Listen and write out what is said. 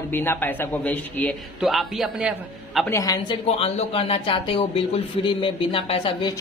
बिना पैसा को वेस्ट किए। तो आप भी अपने हैंडसेट को अनलॉक करना चाहते हो बिल्कुल फ्री में बिना पैसा वेस्ट।